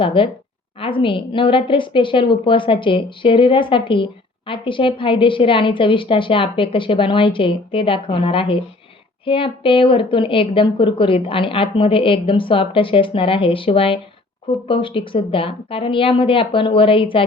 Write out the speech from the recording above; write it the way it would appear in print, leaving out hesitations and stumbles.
स्वागत. आज मी नवरात्री स्पेशल उपवासाचे शरीरासाठी अतिशय फायदेशीर आणि चविष्ट असे आप्पे कसे बनवायचे ते दाखवणार आहे. हे आप्पे वरतून एकदम कुरकुरीत आणि आतमध्ये एकदम सॉफ्ट असे असणार आहे. शिवाय खूप पौष्टिकसुद्धा, कारण यामध्ये आपण वरईचा